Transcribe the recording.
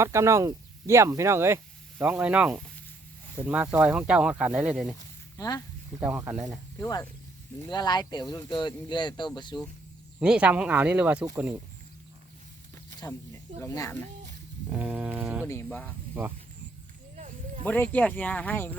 อดกับน้องเยี่ยมพี่น้องเอ้ยสองไอ้น้องเพิ่นมาซอยห้องเจ้าฮอดขันได้เลยเดี๋ยวนี้ ฮะ ห้องเจ้าฮอดขันได้นะ ถือว่าเรือลายเตี๋ยวลูกตัวเรือโตบสุก นี่ซ้ำห้องอ่าวนี่หรือว่าสุกกว่านี้ ช่ำเนี่ยลงน้ำนะ เออ สุกกว่านี้บ่ บ่ บ่ได้เกี่ยวสิหาให้